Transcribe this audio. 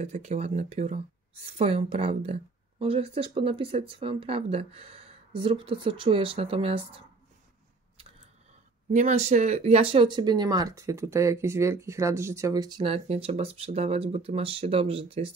Takie ładne pióro. Swoją prawdę. Może chcesz podnapisać swoją prawdę. Zrób to, co czujesz, natomiast nie ma się, ja się o ciebie nie martwię. Tutaj jakichś wielkich rad życiowych ci nawet nie trzeba sprzedawać, bo ty masz się dobrze, ty jesteś.